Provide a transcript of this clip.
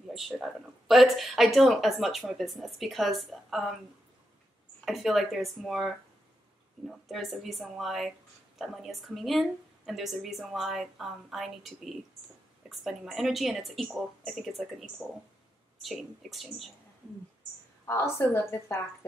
Maybe I should, I don't know. But I don't as much from a business because I feel like there's more, you know, there's a reason why that money is coming in, and there's a reason why I need to be expending my energy, and it's equal. I think it's like an equal chain exchange. I also love the fact